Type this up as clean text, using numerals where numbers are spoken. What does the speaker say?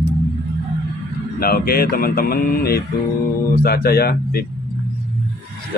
Nah oke teman-teman, itu saja ya tips.